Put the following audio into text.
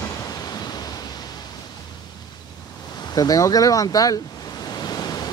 Te tengo que levantar.